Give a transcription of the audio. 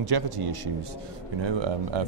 Longevity issues, you know,